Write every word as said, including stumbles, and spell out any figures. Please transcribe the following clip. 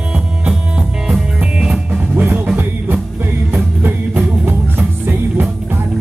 Well, baby, baby, baby, won't you save one night?